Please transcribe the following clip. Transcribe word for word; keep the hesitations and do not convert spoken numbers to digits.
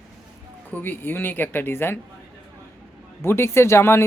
খুবই ইউনিক একটা ডিজাইন। বুটিক্সের জামা।